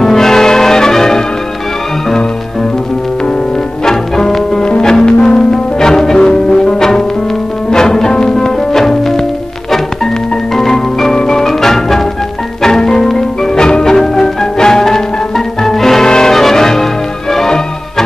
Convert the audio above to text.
(no speech)